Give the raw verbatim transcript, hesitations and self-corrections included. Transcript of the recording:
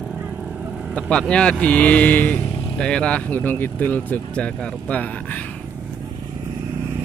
Tepatnya di daerah Gunung Kidul, Yogyakarta.